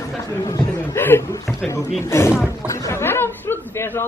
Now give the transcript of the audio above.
177 żubrów, z czego większość Kamerą wśród zwierząt.